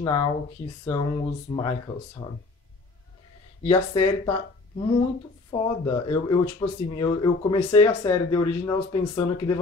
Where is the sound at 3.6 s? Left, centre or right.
Centre.